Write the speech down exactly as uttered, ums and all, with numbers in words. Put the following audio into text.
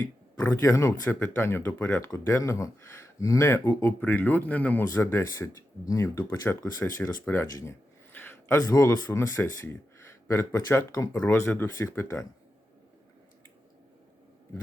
Протягнув це питання до порядку денного не у оприлюдненому за десять днів до початку сесії розпорядженні, а з голосу на сесії перед початком розгляду всіх питань.